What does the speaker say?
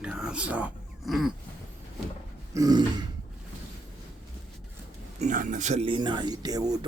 ဒါဆောင်းည24နာရီတဲဖို့။